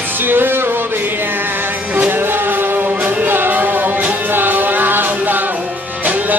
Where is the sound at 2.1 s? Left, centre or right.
Right.